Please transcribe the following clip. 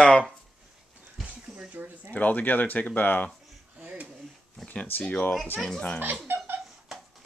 You could wear George's hat. Get all together, take a bow. Very good. I can't see you all at the same time.